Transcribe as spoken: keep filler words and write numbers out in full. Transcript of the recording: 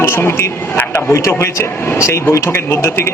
সমিতির একটা বৈঠক হয়েছে। সেই বৈঠকের মধ্য থেকে।